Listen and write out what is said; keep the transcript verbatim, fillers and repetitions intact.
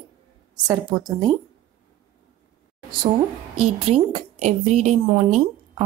సరిపోతుంది. సో ఈ drink everyday morning.